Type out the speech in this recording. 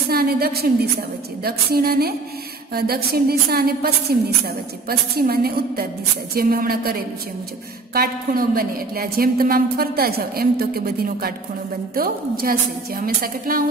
અને દક્ષિણ દિશા વચ્ચે, દક્ષિણ દિશા અને પશ્ચિમ દિશા વચ્ચે, પશ્ચિમ અને ઉત્તર દિશા, જે મેં હમણાં કરેલું છે મુજબ કાટખૂણો બને. એટલે આ જેમ તમે આમ ફરતા જાઓ એમ તો કે બધીનો કાટખૂણો બનતો જશે, જે હંમેશા કેટલા